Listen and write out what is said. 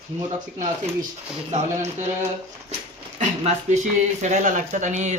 Haemotoxic नावाचे विष जे चावल्यानंतर मांसपेशी सडायला लागतात आणि.